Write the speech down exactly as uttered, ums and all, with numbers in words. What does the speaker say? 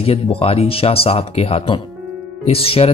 सैयद बुखारी शाह साहब के हाथों। इस शरत।